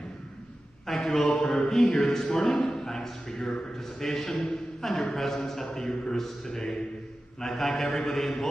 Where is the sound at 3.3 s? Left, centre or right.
Left.